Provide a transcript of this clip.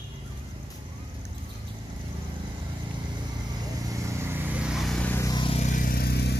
(no speech)